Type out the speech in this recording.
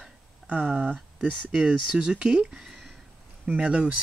This is Suzuki Mellow.